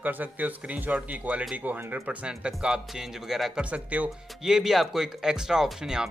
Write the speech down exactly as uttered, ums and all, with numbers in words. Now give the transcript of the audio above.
कर सकते हो, स्क्रीनशॉट की क्वालिटी को हंड्रेड परसेंट तक का आप चेंज वगैरह कर सकते हो। ये भी आपको एक एक्स्ट्रा ऑप्शन यहाँ।